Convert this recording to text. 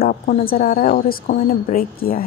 आपको नज़र आ रहा है और इसको मैंने ब्रेक किया है।